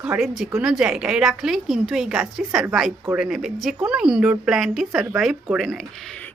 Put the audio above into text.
ঘরের যে কোনো জায়গায় রাখলেই কিন্তু এই গাছটি সারভাইভ করে নেবে, যে কোনো ইনডোর প্ল্যান্টই সারভাইভ করে নেয়।